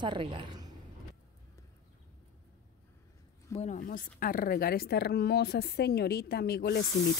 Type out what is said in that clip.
A regar. Bueno, vamos a regar esta hermosa señorita, amigos. Les invito.